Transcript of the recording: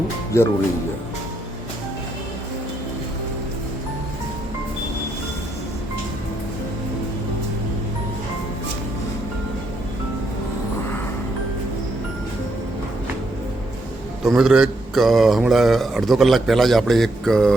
જરૂરી છે. તો મિત્રો, એક હમણાં અડધો કલાક પહેલાં જ આપણે એક